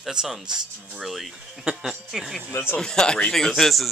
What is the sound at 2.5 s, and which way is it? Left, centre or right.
Speech, left.